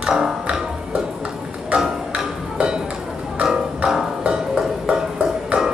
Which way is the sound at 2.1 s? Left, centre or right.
Centre.